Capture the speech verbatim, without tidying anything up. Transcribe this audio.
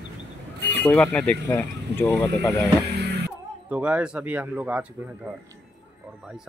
कोई बात नहीं, देखते हैं जो होगा देखा जाएगा। तो गाइस अभी हम लोग आ चुके हैं घर और भाई साहब।